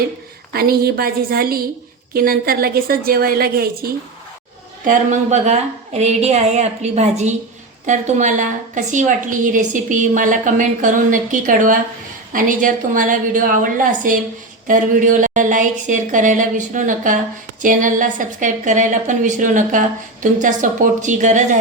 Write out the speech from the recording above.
आणि ही भाजी झाली की नंतर लगेचच जेवायला घ्यायची. तर मग बघा, रेडी आहे आपली भाजी. तर तुम्हाला कशी वाटली ही रेसिपी मला कमेंट करून नक्की कळवा. आणि जर तुम्हाला व्हिडिओ आवडला असेल तर व्हिडिओला लाईक, शेअर करायला विसरू नका. चॅनलला सबस्क्राईब करायला पण विसरू नका. तुमच्या सपोर्टची गरज आहे.